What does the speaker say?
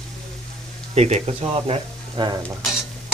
เด็กๆก็ชอบนะ มา